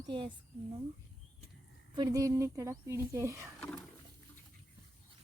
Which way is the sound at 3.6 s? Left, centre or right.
Centre.